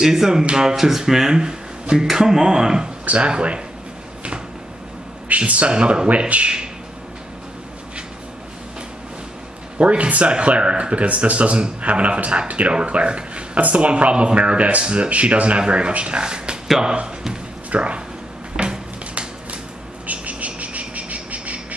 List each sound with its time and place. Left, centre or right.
0.0 s speech: centre
3.1 s speech: right
5.3 s speech: right
6.0 s speech: right
9.8 s speech: right
17.6 s speech: right
18.6 s a sound: right
20.1 s a sound: right